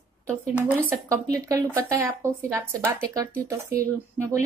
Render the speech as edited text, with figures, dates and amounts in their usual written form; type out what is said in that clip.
तो फिर मैं बोली सब कंप्लीट कर लूँ, पता है आपको फिर आपसे बातें करती हूँ। तो फिर मैं बोली।